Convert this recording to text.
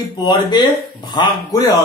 পর্বে ভাগ করে।